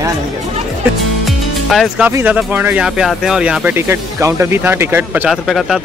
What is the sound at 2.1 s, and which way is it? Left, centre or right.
Speech, centre.